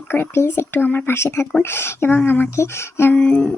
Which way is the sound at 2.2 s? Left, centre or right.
Left.